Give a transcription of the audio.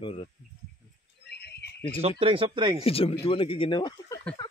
Soft drinks, soft drinks. Sabi ko na ginawa.